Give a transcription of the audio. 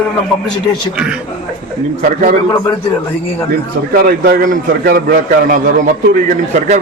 ನಮ್ಮ ಪಬ್ಲಿಸಿಟಿ ಸಿಗ್ತದೆ. ನಿಮ್ಮ ಸರ್ಕಾರ ಪೇಪರ್ ಬರೀತೀರಲ್ಲ ಹಿಂಗೆ ಹಿಂಗೆ. ನಿಮ್ಮ ಸರ್ಕಾರ ಇದ್ದಾಗ ನಿಮ್ಮ ಸರ್ಕಾರ ಬೀಳಕ್ ಕಾರಣ ಆದರು ಮತ್ತು ಈಗ ನಿಮ್ಮ ಸರ್ಕಾರ.